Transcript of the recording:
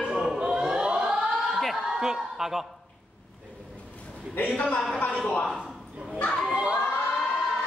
OK，good，下個。你要跟翻呢個啊？